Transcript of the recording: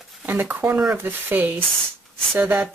and the corner of the face so that